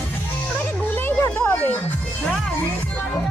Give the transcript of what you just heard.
ওটাকে গুলেই খেতে হবে। হ্যাঁ।